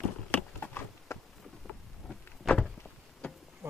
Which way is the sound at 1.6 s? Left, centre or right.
Centre.